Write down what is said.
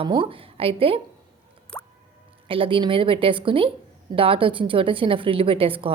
అయితే ఇలా దీని మీద పెట్టేసుకుని డాట్ వచ్చిన చోట చిన్న ఫ్రిల్ పెట్టేసుకోవాలి.